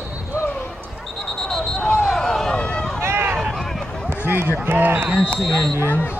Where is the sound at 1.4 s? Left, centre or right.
Centre.